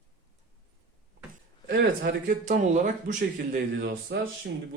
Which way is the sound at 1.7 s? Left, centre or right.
Right.